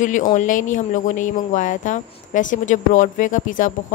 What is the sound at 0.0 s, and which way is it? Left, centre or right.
Speech, left.